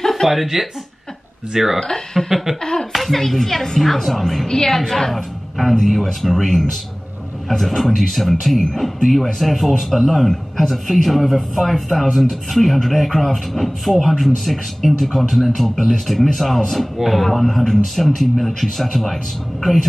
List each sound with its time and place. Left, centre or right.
0.1 s speech: centre
1.8 s speech: centre
2.2 s a sound: centre
2.6 s laughter: left
2.9 s speech: centre
5.1 s speech: centre